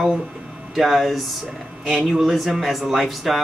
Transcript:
How does annualism as a lifestyle